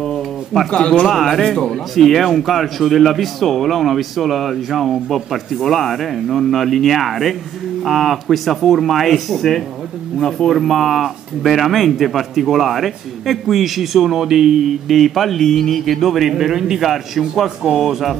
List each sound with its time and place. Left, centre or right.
0.0 s a sound: centre
0.7 s speech: left
1.0 s speech: centre
14.9 s speech: centre